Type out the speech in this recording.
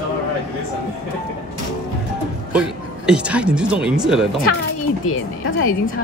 喂，哎，差一点就中银色的，差一点呢，刚才已经差。